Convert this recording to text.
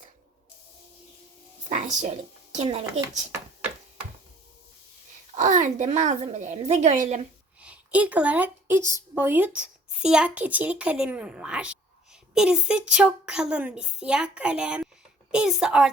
Sen şöyle kenara geç. O halde malzemelerimizi görelim. İlk olarak 3 boyut siyah keçeli kalemim var. Birisi çok kalın bir siyah kalem. Birisi orta.